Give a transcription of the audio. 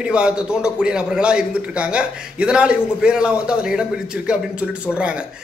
பிரிவினைவாதத்தை தூண்டக்கூடிய நபர்களாக இருந்துட்டு இருக்காங்க. இதனால் இவங்க பேரெல்லாம் வந்து அதில் இடம் பிடிச்சிருக்கு அப்படின்னு சொல்லிட்டு சொல்கிறாங்க.